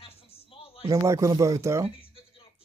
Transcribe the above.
We gaan like naar buiten.